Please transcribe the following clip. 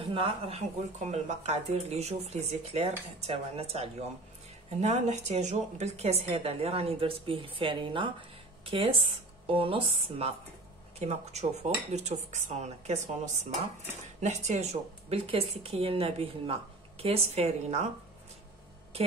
هنا راح نقول لكم المقادير اللي يجوا في les éclairs تاعنا تاع اليوم. هنا نحتاجو بالكاس هذا اللي راني درت به الفرينة كاس ونص ماء، كما كتشوفوا درتو في كسرونه كاس ونص ماء. نحتاجو بالكاس اللي كيلنا به الماء كاس فرينه.